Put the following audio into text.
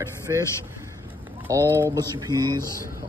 Fish, all mushy peas.